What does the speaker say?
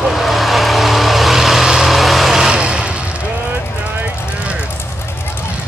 Good night, nurse.